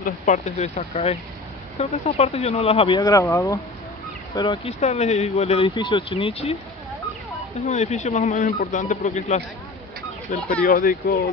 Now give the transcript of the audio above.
Otras partes de Sakae. Creo que estas partes yo no las había grabado. Pero aquí está, les digo, el edificio Chunichi. Es un edificio más o menos importante porque es del periódico,